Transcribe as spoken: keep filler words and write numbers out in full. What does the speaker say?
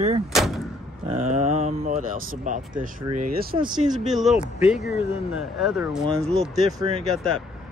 Um, what else about this rig? This one seems to be a little bigger than the other ones, a little different. Got that.